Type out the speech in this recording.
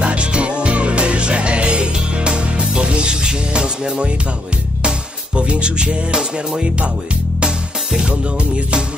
Kurwy, że hej. Powiększył się rozmiar mojej pały. Powiększył się rozmiar mojej pały. Ten kondom jest już.